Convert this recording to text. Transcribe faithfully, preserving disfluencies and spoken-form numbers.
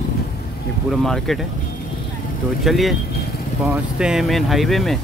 ये पूरा मार्केट है। तो चलिए पहुंचते हैं मेन हाईवे में।